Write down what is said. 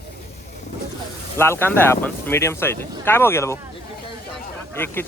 लाल कांदा आहे आपण, मीडियम साईज आहे. काय भाव गेला भाऊ? 41.